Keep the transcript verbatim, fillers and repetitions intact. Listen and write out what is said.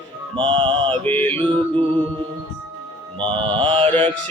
మా వెలుగు, మా రక్ష.